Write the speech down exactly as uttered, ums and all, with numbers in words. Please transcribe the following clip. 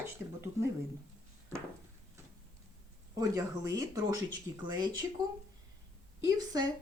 Бачите, бо тут не видно. Одягли трошечки клейчику і все.